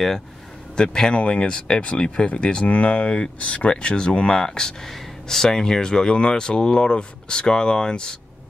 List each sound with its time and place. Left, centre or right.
0.7 s speech: centre